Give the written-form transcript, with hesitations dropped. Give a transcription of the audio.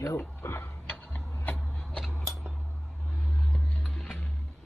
Go.